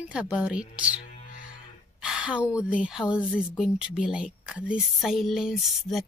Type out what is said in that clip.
Think about it, how the house is going to be like, this silence that.